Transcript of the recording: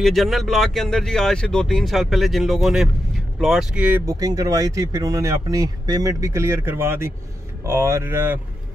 ये general block के अंदर जी आज से 2-3 साल पहले जिन लोगों ने प्लॉट्स की बुकिंग करवाई थी, फिर उन्होंने अपनी पेमेंट भी क्लियर करवा दी और।